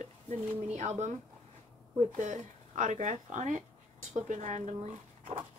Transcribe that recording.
The new mini album with the autograph on it. Just flipping randomly.